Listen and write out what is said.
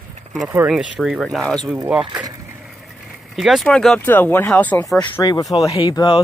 I'm recording the street right now as we walk. You guys want to go up to the one house on First Street with all the hay bales?